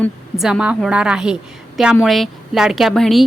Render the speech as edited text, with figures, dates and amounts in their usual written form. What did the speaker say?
जमा होणार आहे. त्यामुळे लाडक्या बहिणी.